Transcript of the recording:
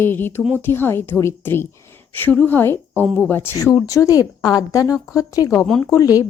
ঋতুমতী হয় ধরিত্রী, শুরু হয় অম্বুবাচী। সূর্যদেব আদ্যা নক্ষত্রে গমন করলে।